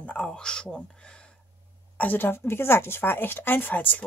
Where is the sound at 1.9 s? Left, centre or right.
Left.